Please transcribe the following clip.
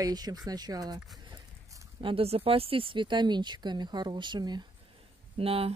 Поищем сначала. Надо запастись витаминчиками хорошими на